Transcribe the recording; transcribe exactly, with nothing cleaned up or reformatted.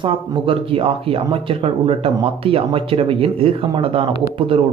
பிரசாத் முகர்ஜி ஆகிய அமைச்சர்கள் உள்ளிட்ட மத்திய அமைச்சரவையின் ஏகமனதான ஒப்புதலோடு.